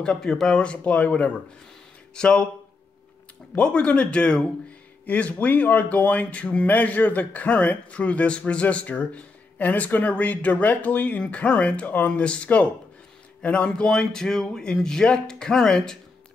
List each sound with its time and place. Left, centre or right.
0.0 s speech: centre
3.5 s speech: centre